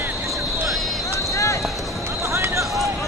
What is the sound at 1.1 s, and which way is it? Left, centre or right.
Run, left.